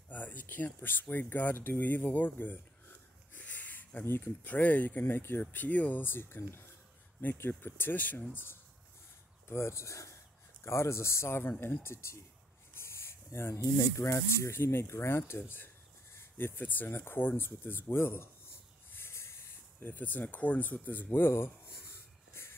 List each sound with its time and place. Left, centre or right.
0.1 s a sound: left
0.7 s speech: left
3.3 s a sound: left
4.0 s speech: left
9.5 s speech: left
12.7 s rub: left
14.0 s speech: left
18.9 s hiss: left
19.8 s speech: left
22.3 s a sound: left